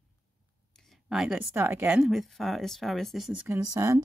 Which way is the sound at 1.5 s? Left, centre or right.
Right.